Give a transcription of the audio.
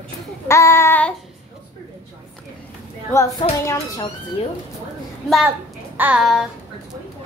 Well, something I'm talk to you. But,